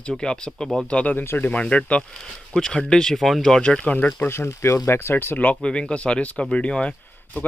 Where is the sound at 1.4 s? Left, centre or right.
Left.